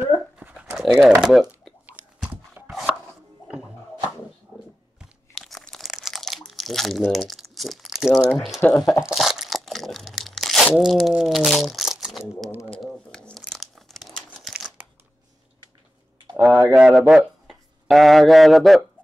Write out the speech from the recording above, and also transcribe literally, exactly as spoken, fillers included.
I got a book. This is nice. Killer. Uh, I got a book. I got a book.